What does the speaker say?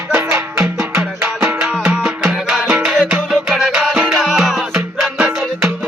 సబ్బుతో కడగాలిరా. కడగాలి చేతులు కడగాలిరా, శుభ్రంగా చేతులు.